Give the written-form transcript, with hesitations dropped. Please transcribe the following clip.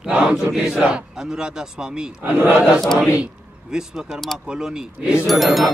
गांव चुटीसरा। अनुराधा स्वामी। अनुराधा स्वामी। विश्वकर्मा कॉलोनी। विश्वकर्मा।